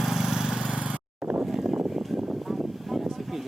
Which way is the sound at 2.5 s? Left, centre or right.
Centre.